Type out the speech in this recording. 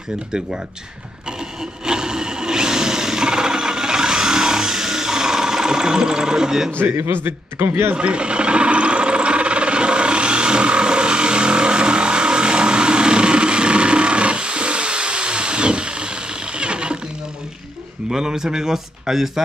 Gente guache. Es que no lo agarré bien, güey. Sí, pues te confiaste. Bueno, mis amigos, ahí está.